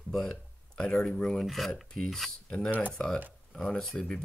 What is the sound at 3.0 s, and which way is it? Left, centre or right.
Speech, left.